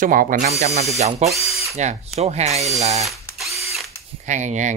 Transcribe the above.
Số 1 là 550 vòng phút nha, số 2 là 2000.